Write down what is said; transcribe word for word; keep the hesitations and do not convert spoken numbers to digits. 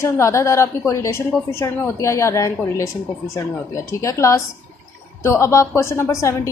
ज़्यादातर आपकी correlation coefficient में होती है या rank correlation coefficient में होती है, ठीक है क्लास। तो अब आप question number seventeen.